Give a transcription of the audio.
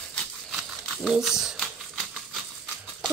Yes.